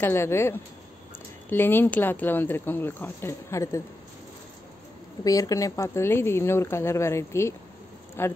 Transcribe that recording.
Colour Lenin கிளாத்தில் வந்திருக்கு உங்களுக்கு காட்டன். அடுத்தது இப்போ ஏற்கனவே பார்த்ததுல இது இன்னொரு கலர் வெரைட்டி. அடுத்து.